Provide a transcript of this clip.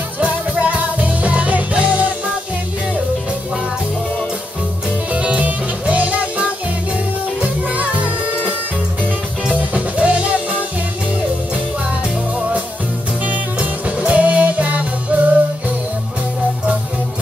Turned around and shouted, play that funky music, white boy. Play that funky music, right. Play that funky music, white boy. Lay down the boogie and play that funky music.